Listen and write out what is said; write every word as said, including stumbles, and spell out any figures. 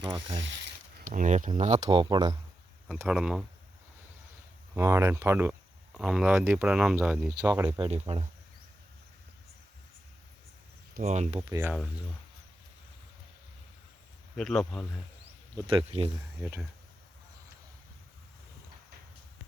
ન થાય અને હેઠે નાથવો પડે થડમાં વાળે ફાડું આમ જવા દી પડે ને આમ જવા દી, ચોકડી પાડી પડે તો આને પપૈયા આવે. જો એટલો ફાલ છે, બધે ખરીદે હેઠે.